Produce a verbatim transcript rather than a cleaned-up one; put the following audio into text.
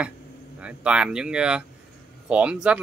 Đấy, toàn những khóm rất.